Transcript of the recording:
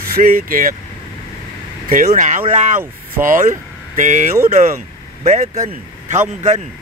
Suy kiệt, thiểu não, lao phổi, tiểu đường, bế kinh, thông kinh.